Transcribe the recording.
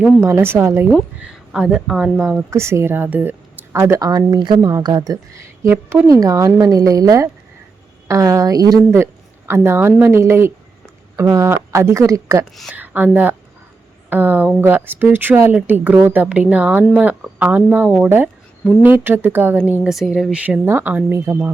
மனசாலையும் அது ஆன்மாவுக்கு சேராது, அது ஆன்மீகம் ஆகாது. எப்போ நீங்கள் ஆன்ம நிலையில் இருந்து அந்த ஆன்ம நிலை அதிகரிக்க, அந்த உங்கள் ஸ்பிரிச்சுவாலிட்டி க்ரோத் அப்படின்னு ஆன்மாவோட முன்னேற்றத்துக்காக நீங்கள் செய்கிற விஷயந்தான் ஆன்மீகமாகும்.